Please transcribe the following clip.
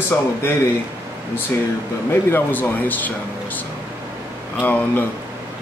Something with Daedae was here, but maybe that was on his channel or something. I don't know.